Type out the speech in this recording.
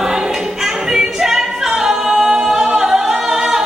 And be transformed.